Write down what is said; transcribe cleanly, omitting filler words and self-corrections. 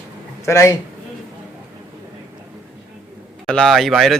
चल आई, चला आई बाहेर.